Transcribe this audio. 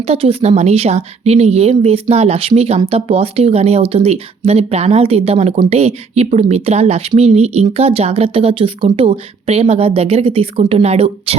చూసిన మనీషా, నేను ఏం వేసినా లక్ష్మికి అంతా పాజిటివ్గానే అవుతుంది, దాని ప్రాణాలు తీద్దామనుకుంటే ఇప్పుడు మిత్ర లక్ష్మిని ఇంకా జాగ్రత్తగా చూసుకుంటూ ప్రేమగా దగ్గరికి తీసుకుంటున్నాడు.